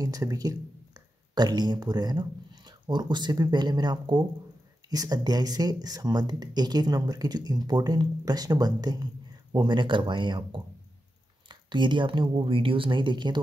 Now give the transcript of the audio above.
इन सभी के कर लिए हैं पूरे, है ना। और उससे भी पहले मैंने आपको इस अध्याय से संबंधित एक एक नंबर के जो इम्पोर्टेंट प्रश्न बनते हैं वो मैंने करवाए हैं आपको। तो यदि आपने वो वीडियोस नहीं देखे हैं तो।